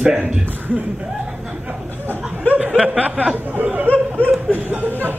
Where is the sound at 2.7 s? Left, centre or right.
Centre.